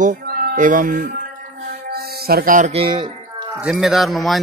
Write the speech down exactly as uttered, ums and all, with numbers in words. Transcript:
एवं सरकार के जिम्मेदार नुमाइंदे।